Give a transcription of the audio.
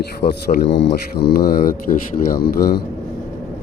Fatsa Liman Başkanlığı, evet, yeşil yandı.